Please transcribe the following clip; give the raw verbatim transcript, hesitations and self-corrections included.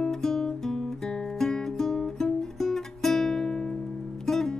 (no speech)